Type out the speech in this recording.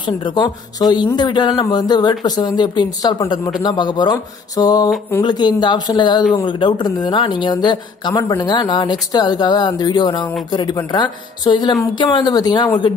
இருக்கும். ஸோ இந்த வீடியோவில் நம்ம வந்து வேர்ட்பிரஸ் வந்து எப்படி இன்ஸ்டால் பண்ணுறது மட்டும் தான் பார்க்க போகிறோம். ஸோ உங்களுக்கு இந்த ஆப்ஷனில் ஏதாவது உங்களுக்கு டவுட் இருந்ததுன்னா நீங்கள் வந்து கமெண்ட் பண்ணுங்கள். நான் நெக்ஸ்ட் அதுக்காக அந்த வீடியோவை நான் உங்களுக்கு ரெடி பண்ணுறேன். ஸோ இதில் முக்கியமாக வந்து பார்த்தீங்கன்னா உங்களுக்கு